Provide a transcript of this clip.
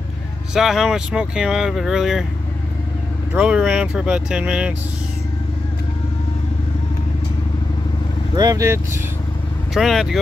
Saw how much smoke came out of it earlier. Drove it around for about 10 minutes. Revved it. Try not to go.